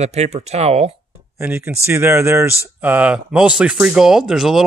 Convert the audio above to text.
A paper towel, and you can see there, there's mostly free gold. There's a little